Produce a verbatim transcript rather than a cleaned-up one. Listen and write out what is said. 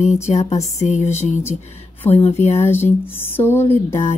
A passeio, gente. Foi uma viagem solidária.